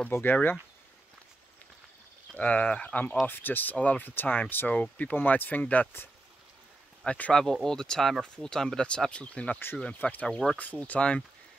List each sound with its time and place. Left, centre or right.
0.1 s speech: left
2.3 s speech: left
7.1 s speech: centre
10.2 s speech: centre
10.6 s speech: left